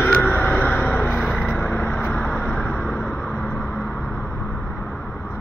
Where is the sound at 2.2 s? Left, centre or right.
Centre.